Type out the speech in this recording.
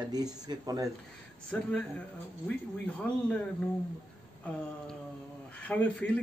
DSSK College. Sir, we all know have a feeling.